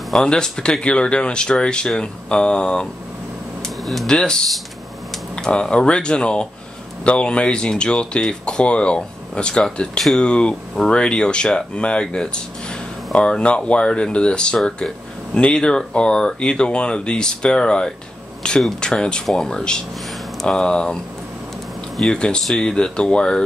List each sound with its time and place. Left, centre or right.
0.1 s speech: centre
3.6 s a sound: centre
4.1 s speech: centre
10.3 s speech: centre
22.1 s speech: centre